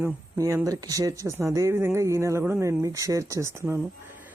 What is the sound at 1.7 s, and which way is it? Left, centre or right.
Speech, right.